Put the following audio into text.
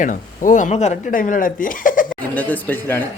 ആണോ? ഓ, നമ്മൾ കറക്റ്റ് ടൈമിലാണ് എത്തി. ഇന്നത്തെ സ്പെഷ്യലാണ്.